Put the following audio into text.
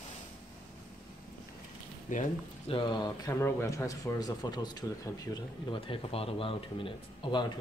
Then the camera will transfer the photos to the computer. It will take about 1 or 2 minutes, 1 or 2